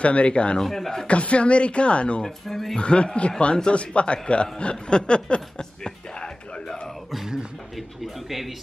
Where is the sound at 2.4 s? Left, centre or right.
Centre.